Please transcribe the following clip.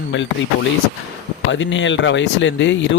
Military police. 17.5 வயசுலேருந்து.